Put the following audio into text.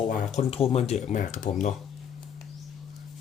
ราะว่าคนโทรมาเยอะมากครับผมเนาะ